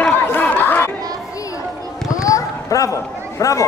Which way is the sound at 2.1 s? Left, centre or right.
Left.